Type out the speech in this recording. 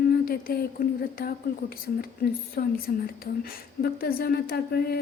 तेथे ऐकून वृत्त अक्कलकोटी समर्थ स्वामी समर्थ. भक्त जन.